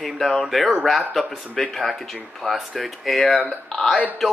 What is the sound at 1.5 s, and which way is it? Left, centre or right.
Speech, centre.